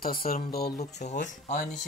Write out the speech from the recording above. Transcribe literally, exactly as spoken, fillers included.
Tasarımı da oldukça hoş. Aynı